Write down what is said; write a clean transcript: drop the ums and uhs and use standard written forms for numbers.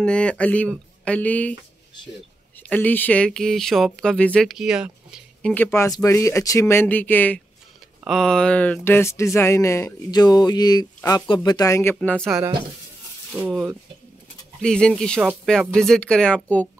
ने अली शेर की शॉप का विज़िट किया। इनके पास बड़ी अच्छी मेहंदी के और ड्रेस डिज़ाइन है जो ये आपको बताएंगे अपना सारा। तो प्लीज़ इनकी शॉप पे आप विज़िट करें, आपको।